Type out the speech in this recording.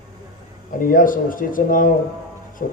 आणि या संस्थेचं नाव.